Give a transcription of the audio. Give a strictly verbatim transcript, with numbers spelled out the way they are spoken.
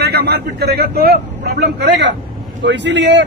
करेगा, मारपीट करेगा तो प्रॉब्लम करेगा। तो इसीलिए।